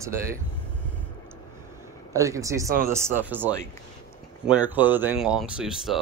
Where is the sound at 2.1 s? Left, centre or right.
Centre.